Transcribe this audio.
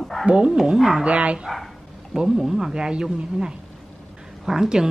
4 muỗng ngò gai, 4 muỗng ngò gai dung như thế này. Khoảng chừng.